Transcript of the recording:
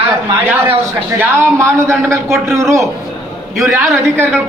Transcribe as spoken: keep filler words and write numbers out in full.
ಯಾವ ಮಾನದಂಡ ಮೇಲೆ ಕೊಟ್ರು ಇವರು? ಇವ್ರು ಯಾರು ಅಧಿಕಾರಿಗಳು?